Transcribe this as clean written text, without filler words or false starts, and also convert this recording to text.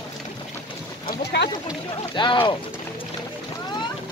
Avvocato, buongiorno. Ciao.